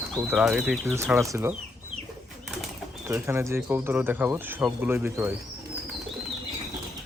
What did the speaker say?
কবুতর আগে থেকে কিছু ছাড়া ছিল। তো এখানে যে কবুতরও দেখাবো সবগুলোই বিক্রয়।